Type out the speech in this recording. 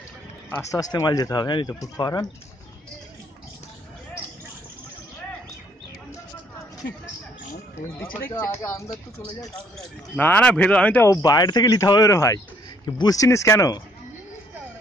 আস্তে আস্তে মাল যেতে হবে জানি তো, ফুটপাড়ান। না না ভেতর আমি তো বাইরে থেকে নিতে হবে রে ভাই, বুঝছিস কেন?